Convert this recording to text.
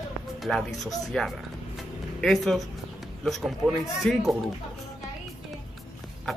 La disociada. Estos los componen 5 grupos.